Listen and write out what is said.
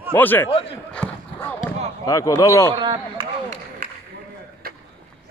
Može! Tako, dobro.